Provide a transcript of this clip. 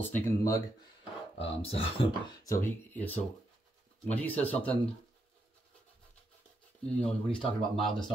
Stinking mug. So when he says something, you know, when he's talking about mildness.